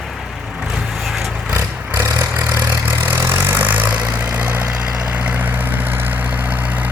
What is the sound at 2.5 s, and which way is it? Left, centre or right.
Vehicle, right.